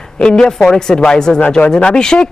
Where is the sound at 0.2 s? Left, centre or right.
Left.